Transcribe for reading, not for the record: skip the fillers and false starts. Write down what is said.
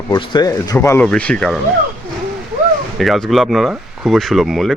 পড়ছে ঝোপালো বেশি কারণে। এই গাছগুলো আপনারা খুবই সুলভ মূল্যে।